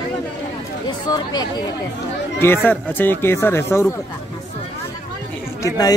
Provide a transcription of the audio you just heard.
ये 100 रुपये किलो केसर। केसर, अच्छा ये केसर है, 100 रुपये। कितना?